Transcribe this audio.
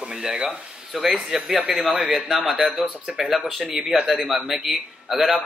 मिल जाएगा। So guys, जब भी आपके दिमाग में वियतनाम आता है तो सबसे पहला क्वेश्चन ये भी आता है दिमाग में कि अगर आप